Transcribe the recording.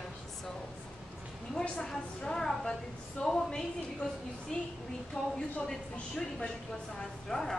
So You were Sahasrara, but it's so amazing because you see, we told you thought it's Vishuddhi, but it was Sahasrara.